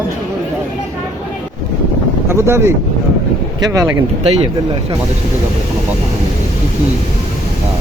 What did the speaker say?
أبو ظبي، كيف حالك انت؟ طيب. আমাদের সাথে ব্যাপারে কোনো কথা হয়নি যে কী কী।